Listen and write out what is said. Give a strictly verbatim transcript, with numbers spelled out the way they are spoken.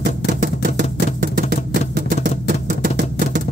(no speech)